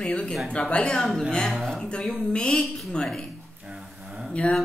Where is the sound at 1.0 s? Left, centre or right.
Centre.